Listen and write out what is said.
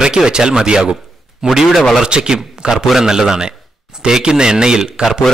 ഇറക്കി വെച്ചാൽ മതിയാകും. മുടിയുടെ വളർച്ചയ്ക്കും കർപ്പൂരം നല്ലതാണ്. തേക്കുന്ന എണ്ണയിൽ കർപ്പൂരം.